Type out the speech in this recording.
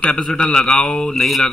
Capacitor लगाओ नहीं लगाओ।